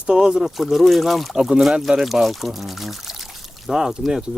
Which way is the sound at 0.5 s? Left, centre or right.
Centre.